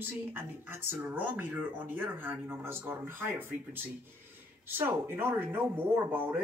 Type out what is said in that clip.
And the accelerometer, on the other hand, has got a higher frequency. So in order to know more about it,